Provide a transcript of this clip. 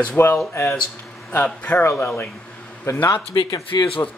As well as paralleling, but not to be confused with